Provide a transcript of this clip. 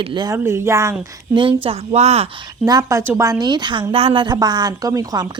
แล้วหรือยัง เนื่องจากว่าณปัจจุบันนี้ทางด้านรัฐบาลก็มีความ